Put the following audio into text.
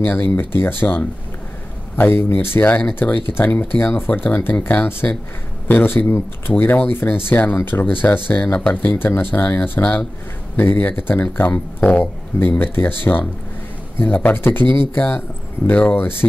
De investigación. Hay universidades en este país que están investigando fuertemente en cáncer, pero si tuviéramos diferenciarnos entre lo que se hace en la parte internacional y nacional, le diría que está en el campo de investigación. En la parte clínica, debo decir